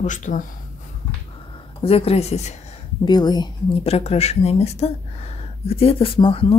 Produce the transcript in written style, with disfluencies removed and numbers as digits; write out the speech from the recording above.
Что закрасить белые непрокрашенные места, где-то смахну.